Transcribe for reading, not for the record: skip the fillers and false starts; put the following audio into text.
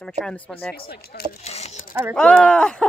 And we're trying this one next. Like tartar sauce. Oh.